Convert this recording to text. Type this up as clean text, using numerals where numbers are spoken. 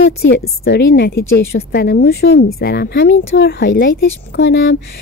توی استوری نتیجه شستن موش رو می‌ذارم. همینطور highlight ش می‌کنم.